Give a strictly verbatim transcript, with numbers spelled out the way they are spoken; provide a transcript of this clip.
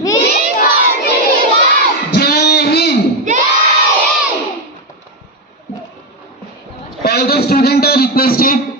Jai Hind. All the students are requested.